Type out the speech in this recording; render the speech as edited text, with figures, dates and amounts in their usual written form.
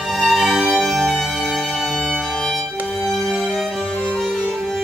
(no speech)